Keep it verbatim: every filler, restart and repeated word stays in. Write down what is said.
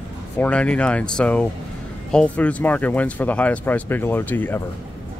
four ninety-nine. So Whole Foods Market wins for the highest priced Bigelow tea ever.